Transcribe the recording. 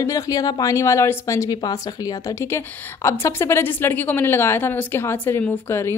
भी रख लिया था पानी वाला और स्पंज भी पास रख लिया था, ठीक है। अब सबसे पहले जिस लड़की को मैंने लगाया था मैं उसके हाथ से रिमूव कर रही हूँ।